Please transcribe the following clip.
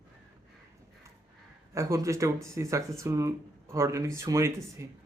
এখন চেষ্টা করতেছি সাকসেসফুল হওয়ার জন্য, কিছু সময় নিতেছি।